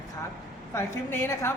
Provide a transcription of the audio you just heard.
ครับส่วนคลิปนี้นะครับ